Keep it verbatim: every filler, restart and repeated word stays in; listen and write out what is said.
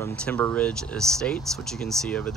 From Timber Ridge Estates, which you can see over